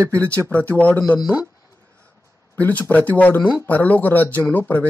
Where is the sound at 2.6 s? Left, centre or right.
Left.